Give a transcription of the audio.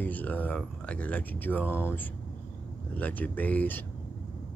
Like electric drums, electric bass.